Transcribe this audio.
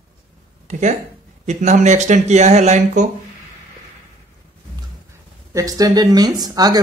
ठीक है, इतना हमने एक्सटेंड किया है लाइन को। एक्सटेंडेड मीन्स आगे।